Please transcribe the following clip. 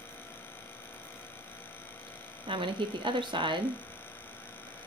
Now I'm going to heat the other side.